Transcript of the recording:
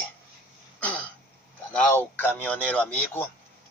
Canal Caminhoneiro Amigo.